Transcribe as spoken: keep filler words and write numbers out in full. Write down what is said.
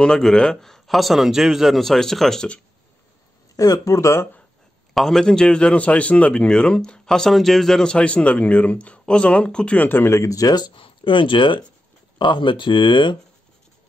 Göre Hasan'ın cevizlerinin sayısı kaçtır? Evet, burada Ahmet'in cevizlerinin sayısını da bilmiyorum. Hasan'ın cevizlerinin sayısını da bilmiyorum. O zaman kutu yöntemiyle gideceğiz. Önce Ahmet'i